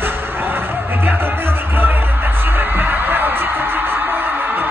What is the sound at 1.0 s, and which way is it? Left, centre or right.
Music, right.